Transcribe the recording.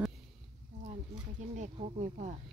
เพราะว่ามันก็เห็นเลข 6 นี่พ่อ